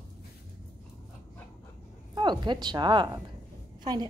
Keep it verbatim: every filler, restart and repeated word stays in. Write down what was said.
Oh, good job. Find it.